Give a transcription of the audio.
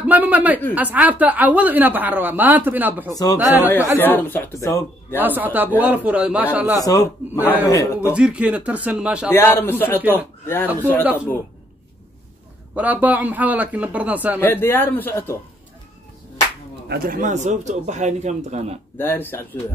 May, asxaabta, caawada inaa baxaan rabaa, maantaba inaa baxo. Sabab? Daahir Cali Diyaar ma socoto be. Sabab? Waa socotaa, buwaala furay, maasha Allah. Sabab? Maxaa baxee? Wasiirkeena Tarsan, maasha Allah. Diyaar ma socoto, diyaar ma socoto, abu. War abbaacu maxaa, laakiin nambardan saa. Hee, diyaar ma socoto. Cabdiraxmaan, sababta u baxaya ninkaa mataqaanaa? Daahir shacabshuda.